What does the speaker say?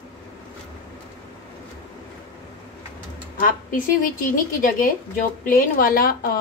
आप पिसी हुई चीनी की जगह जो प्लेन वाला